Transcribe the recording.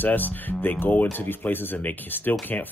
They go into these places and they still can't